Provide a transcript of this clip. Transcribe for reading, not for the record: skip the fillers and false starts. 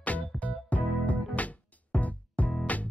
(no speech)